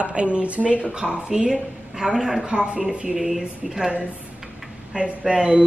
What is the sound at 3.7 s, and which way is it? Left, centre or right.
Speech, right.